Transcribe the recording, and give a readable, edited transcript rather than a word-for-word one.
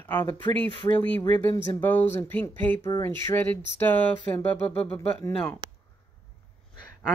All the pretty frilly ribbons and bows and pink paper and shredded stuff and blah, blah, blah, blah, blah. No.